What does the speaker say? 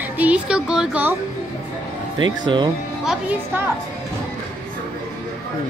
Do you still go? I think so. Why do you stop?